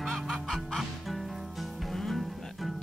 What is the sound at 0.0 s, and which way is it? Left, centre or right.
Music, centre.